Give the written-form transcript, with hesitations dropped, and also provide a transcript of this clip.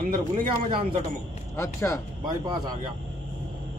अंदर को नहीं गया मैं जानसठ में। अच्छा। बाईपास आ गया।